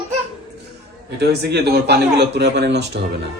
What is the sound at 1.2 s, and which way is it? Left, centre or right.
Speech, right.